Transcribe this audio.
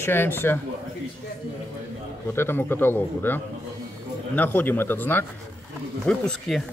Возвращаемся к вот этому каталогу, да? Находим этот знак, выпуски.